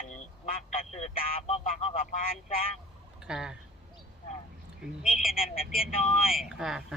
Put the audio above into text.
มักก็ซื้อตามบ่มักเขาก็ผ่านซะ ค่ะ มีแค่นั้นแหละเตี้ยน้อย ค่ะค่ะ